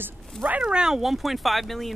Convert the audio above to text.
Right around 1.5 million.